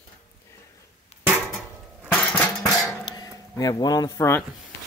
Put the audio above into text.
We have one on the front.